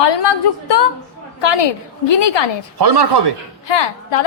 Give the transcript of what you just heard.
হলমার্কযুক্ত কানের, গিনি কানের। হলমার্ক হবে? হ্যাঁ দাদা।